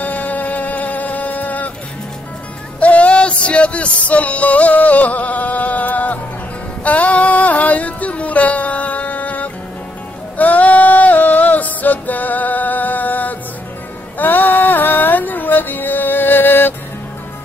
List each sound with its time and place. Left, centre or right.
0.0 s music: left
2.8 s music: left